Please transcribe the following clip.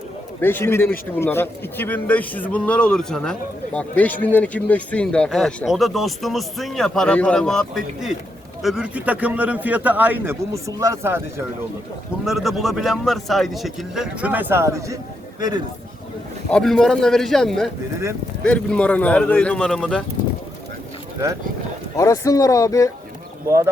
5000 demişti bunlara. 2500 bunlar olur sana. Bak 5000'den 2500'e indi arkadaşlar. Evet, o da dostumuzsun ya, para Eyvallah. para muhabbet değil. Öbürkü takımların fiyatı aynı. Bu musullar sadece öyle olur. Bunları da bulabilen varsa aynı şekilde kümes harici veririz. Abi numaranı da vereceğim mi? Veririm. Ver bir numaranı abi. Ver dayı böyle. numaramı da. Ver. Arasınlar abi. Bu adam.